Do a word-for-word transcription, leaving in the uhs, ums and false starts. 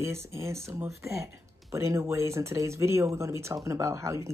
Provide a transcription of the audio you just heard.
This and some of that. But anyways, in today's video, we're gonna be talking about how you can